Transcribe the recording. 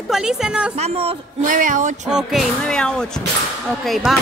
Actualícenos. Vamos 9-8. Ok, 9-8. Ok, vamos.